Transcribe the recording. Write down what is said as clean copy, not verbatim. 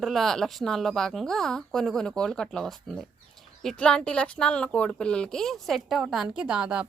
లక్షణాల్లో భాగంగా కొన్ని కొన్ని కోళ్ళకి అట్లా వస్తుంది. ఇట్లాంటి లక్షణాలున్న కోడి పిల్లలకి సెట్ అవ్వటానికి దాదాపు.